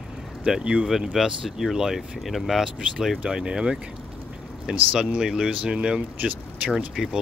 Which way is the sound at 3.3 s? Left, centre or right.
Centre.